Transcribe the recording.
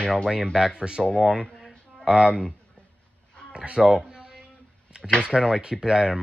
laying back for so long. So just kind of like keep that in